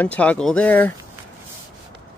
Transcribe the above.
One toggle there.